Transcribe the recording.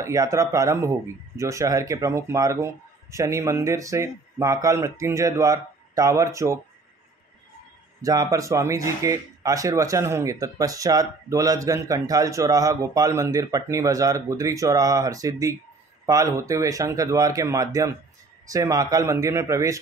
यात्रा प्रारंभ होगी, जो शहर के प्रमुख मार्गों शनि मंदिर से महाकाल मृत्युंजय द्वार, टावर चौक, जहां पर स्वामी जी के आशीर्वचन होंगे। तत्पश्चात दौलतगंज, कंठाल चौराहा, गोपाल मंदिर, पटनी बाजार, गुदरी चौराहा, हरसिद्धि पाल होते हुए शंख द्वार के माध्यम से महाकाल मंदिर में प्रवेश।